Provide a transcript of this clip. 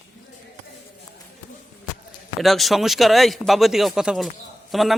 এটা সংস্কার। এই বাবু, এদিকে কথা বলো, তোমার নাম?